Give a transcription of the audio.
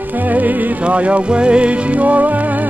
Fate, I await your